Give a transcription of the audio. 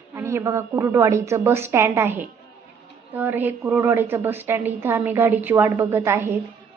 आणि हे बघा, कुर्डवाडीचं बस स्टँड आहे. तर हे कुर्डवाडीचं बस स्टँड, इथं आम्ही गाडीची वाट बघत आहेत.